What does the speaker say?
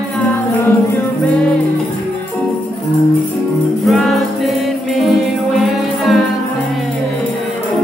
I love you, baby. Trust in me when I say.